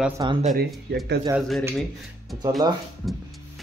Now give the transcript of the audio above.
असा अंधार आहे, एकटाच आज रे मी. तर चला.